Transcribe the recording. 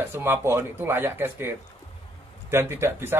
Semua pohon itu layak cascade dan tidak bisa.